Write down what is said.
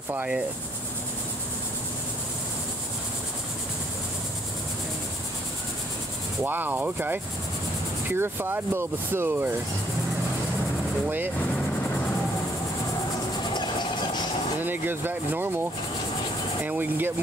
It. Wow, okay. Purified Bulbasaur. Lit. And then it goes back to normal, and we can get